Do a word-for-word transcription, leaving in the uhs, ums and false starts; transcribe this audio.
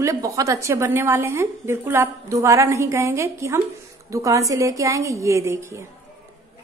बहुत अच्छे बनने वाले हैं, बिल्कुल आप दोबारा नहीं कहेंगे कि हम दुकान से लेके आएंगे। ये देखिए।